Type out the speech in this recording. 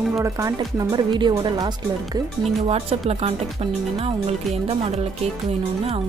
உங்களோட contact number வீடியோவோட லாஸ்ட்டில் இருக்குது. நீங்கள் வாட்ஸ்அப்பில் கான்டாக்ட் பண்ணிங்கன்னா உங்களுக்கு எந்த மாடலில் கேக் வேணும்னு அவங்க.